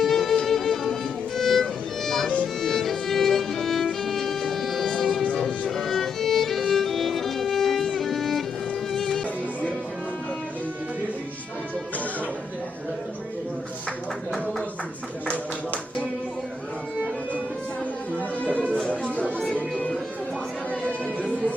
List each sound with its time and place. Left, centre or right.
0.0 s music: centre
1.4 s violin: centre
2.0 s music: centre
5.2 s music: left
5.7 s music: centre
18.7 s music: left